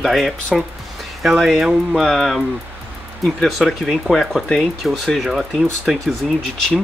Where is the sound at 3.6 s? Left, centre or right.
Centre.